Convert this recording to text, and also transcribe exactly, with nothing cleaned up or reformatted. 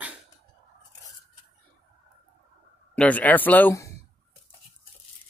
There's airflow.